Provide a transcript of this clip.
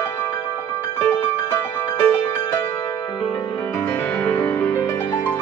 (no speech)